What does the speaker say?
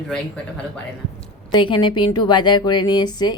Drawing খুব একটা ভালো পারে না। তো এখানে পিন্টু বাজার করে নিয়ে এসছে।